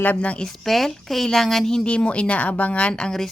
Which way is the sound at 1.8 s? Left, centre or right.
Left.